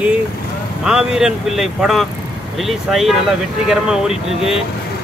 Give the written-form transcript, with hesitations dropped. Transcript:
மாவீரன் பிள்ளை படம் ரிலீஸ் ஆகி நல்லா வெற்றிகரமாக ஓடிட்டுருக்கு.